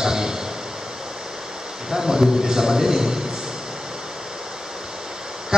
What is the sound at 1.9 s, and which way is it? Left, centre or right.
A man's voice, centre.